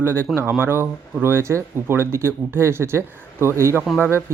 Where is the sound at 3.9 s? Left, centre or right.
Centre.